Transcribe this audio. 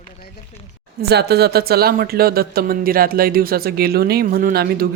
जाता जाता चला म्हटलं दत्त मंदिरात, लय दिवसाचं गेलो नाही, म्हणून आम्ही दोघी.